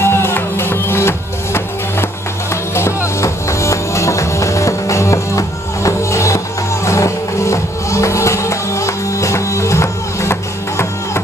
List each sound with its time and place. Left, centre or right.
0.0 s music: left